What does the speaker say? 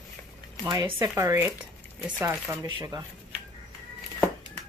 Now you separate the salt from the sugar.